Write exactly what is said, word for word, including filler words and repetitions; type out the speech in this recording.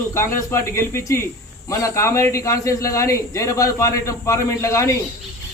Congress party గెలిపించి మన కామారెడ్డి కాన్స్టిట్యున్సీలో కానీ, జహీరాబాద్ పార్లమెంట్ పార్లమెంట్లో కానీ.